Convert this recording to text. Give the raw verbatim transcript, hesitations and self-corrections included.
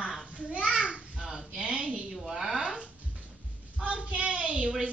Giraffe. Okay, here you are. Okay, what is